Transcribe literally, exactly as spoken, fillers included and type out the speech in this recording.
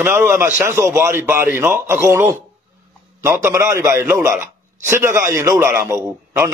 ခင်ဗျားတို့အဲ့မှာရှမ်းစော်ဘွားတွေပါတွေနော်အကုန်လုံးနော်သမရတွေပါတွေလှုပ်လာတာစစ်တပ်ကအရင်လှုပ်လာတာမဟုတ်ဘူးနော်။